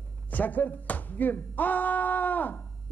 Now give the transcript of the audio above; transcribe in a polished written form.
Şakırt güm. Aa!